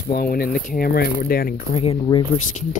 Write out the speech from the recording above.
Blowing in the camera, and we're down in Grand Rivers, Kentucky.